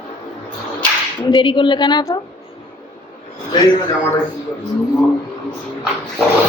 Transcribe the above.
তুমি দেরি করলে কেন এত? এই জামাটা কি করছো?